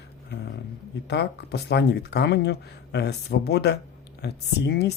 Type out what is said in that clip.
І так, послання від каменю, свобода, цінність.